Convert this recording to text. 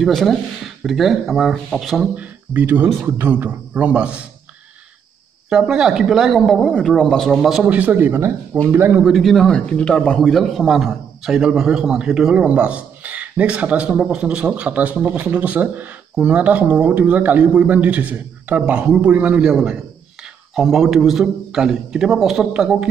পাইছেনে? গতিকে আমাৰ অপশ্যন বিটো হ'ল শুদ্ধ উত্তৰ, ৰম্বাছ। এতিয়া আপোনালোকে আঁকি পেলাই গম পাব এইটো ৰম্বাছ। ৰম্বাছৰ বৈশিষ্ট্য কি? মানে কোণবিলাক 90 ডিগ্ৰী নহয়, কিন্তু তাৰ বাহুকেইডাল সমান হয়, চাৰিডাল বাহুৱে সমান, সেইটো হ'ল rhombus. Next 27 number প্ৰশ্নটো চাওক। 27 নম্বৰ প্ৰশ্নটোত আছে, কোনো এটা সমবাহু ত্ৰিভুজৰ কালিৰ পৰিমাণ দি থৈছে, তাৰ বাহুৰ পৰিমাণ উলিয়াব লাগে। সমবাহু ত্ৰিভুজটোৰ কালি। কেতিয়াবা প্ৰশ্নত আকৌ কি